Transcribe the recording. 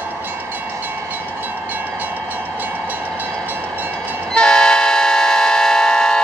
(no speech)